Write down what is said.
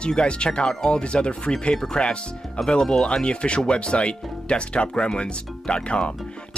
You guys check out all of his other free paper crafts available on the official website, desktopgremlins.com.